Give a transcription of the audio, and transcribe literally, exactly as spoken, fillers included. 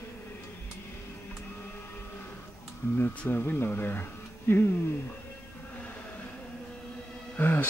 In that uh, window there. Yoo. Uh,